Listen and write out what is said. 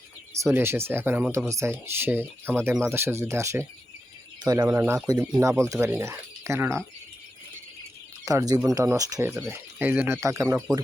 চলে এসেছে। এখন এমন অবস্থায় সে আমাদের মাদ্রাসায় যদি আসে তাহলে আমরা না বলতে পারি না, কেননা তার জীবনটা নষ্ট হয়ে যাবে। এই জন্য তাকে আমরা।